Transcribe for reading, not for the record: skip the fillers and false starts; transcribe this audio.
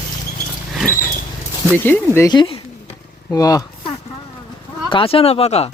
দেখি দেখি, বাহ, কাঁচা না পাকা?